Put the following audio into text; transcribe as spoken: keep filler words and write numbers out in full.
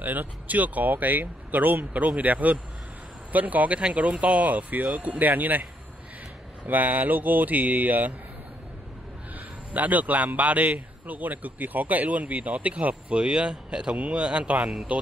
Đấy, nó chưa có cái chrome, chrome thì đẹp hơn. Vẫn có cái thanh chrome to ở phía cụm đèn như này. Và logo thì đã được làm ba D. Logo này cực kỳ khó cậy luôn vì nó tích hợp với hệ thống an toàn.